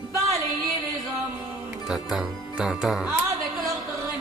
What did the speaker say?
Balayer les amours Tintin, Tintin. Avec leur.